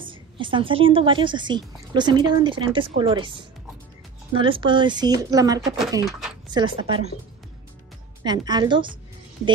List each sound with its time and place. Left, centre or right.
0.0 s a woman's voice: centre
6.0 s speech: centre
6.5 s a woman's voice: centre
8.2 s a woman's voice: centre